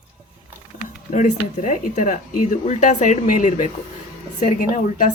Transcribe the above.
ನೋಡಿ ಸ್ನೇಹಿತರೆ, ಈ ಥರ ಇದು ಉಲ್ಟಾ ಸೈಡ್ ಮೇಲಿರಬೇಕು, ಸೆರಗಿನ ಉಲ್ಟಾ.